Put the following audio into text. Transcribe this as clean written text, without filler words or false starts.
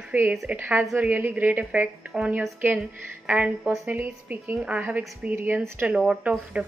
Face. It has a really great effect on your skin, and personally speaking, I have experienced a lot of